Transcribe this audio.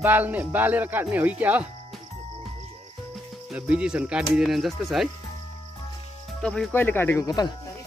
बालेर काट्ने हो कि क्या हो? ल बिजी छन्, काटिदिँदैनन् जस्तो छ है। तपाईँको कहिले काटेको कपाल?